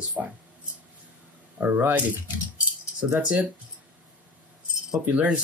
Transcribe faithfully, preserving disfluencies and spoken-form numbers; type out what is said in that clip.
Fine. Alrighty. So that's it. Hope you learned.